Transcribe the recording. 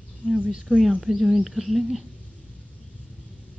अब इसको यहाँ पे ज्वाइंट कर लेंगे।